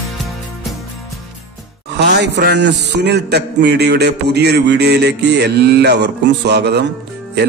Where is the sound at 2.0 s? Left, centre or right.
Right.